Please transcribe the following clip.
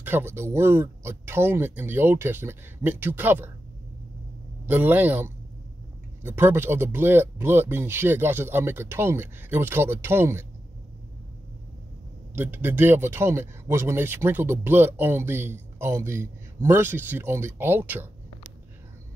Covered. The word atonement in the Old Testament meant to cover. The lamb, the purpose of the blood being shed, God says, I make atonement. It was called atonement. The Day of Atonement was when they sprinkled the blood on the mercy seat, on the altar.